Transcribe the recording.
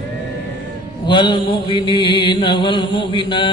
Wal mu'minina wal mu'minat.